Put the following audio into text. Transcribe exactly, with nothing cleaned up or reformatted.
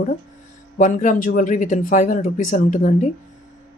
One gram jewellery within five hundred rupees అని ఉంటుందండి.